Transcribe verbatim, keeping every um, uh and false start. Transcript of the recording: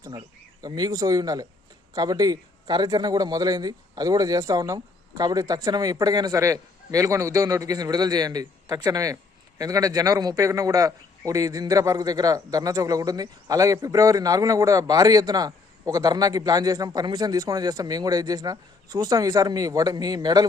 చేస్తున్నాడు. మీకు సోయి ఉండాలి. కాబట్టి కార్యాచరణ కూడా మొదలైంది, అది కూడా చేస్తూ ఉన్నాం. కాబట్టి తక్షణమే ఇప్పటికైనా సరే మేల్కొని ఉద్యోగ నోటిఫికేషన్ విడుదల చేయండి తక్షణమే. ఎందుకంటే జనవరి ముప్పై ఒకటిన కూడా ఒకటి ఇందిరా పార్క్ దగ్గర ధర్నా చౌక్లో ఒకటి ఉంది. అలాగే ఫిబ్రవరి నాలుగున కూడా భారీ ఎత్తున ఒక ధర్నాకి ప్లాన్ చేసినాం. పర్మిషన్ తీసుకొని చేస్తాం, మేము కూడా ఏది చేసినా చూస్తాం. ఈసారి మీ వడ మీ మెడలు.